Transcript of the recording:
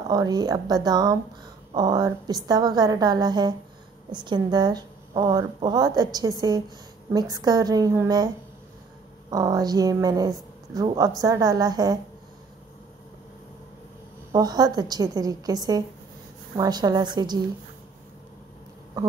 और ये अब बादाम और पिस्ता वगैरह डाला है इसके अंदर और बहुत अच्छे से मिक्स कर रही हूँ मैं। और ये मैंने रूह अफ़ज़ा डाला है बहुत अच्छे तरीके से माशाल्लाह से जी।